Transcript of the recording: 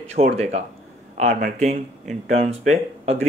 छोड़ देगा। Armour king in terms पे अग्री।